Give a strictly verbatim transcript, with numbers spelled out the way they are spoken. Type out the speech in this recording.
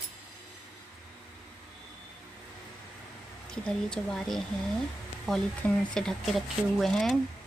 इधर ये जवारे हैं, पॉलीथिन से ढक के रखे हुए हैं।